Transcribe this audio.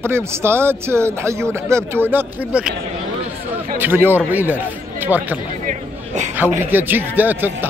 بريم ستات نحيو الحباب تونا في المكان 48,000 تبارك الله. حوليات جيدات.